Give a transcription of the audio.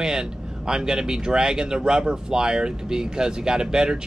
I'm going to be dragging the rubber flyer because you got a better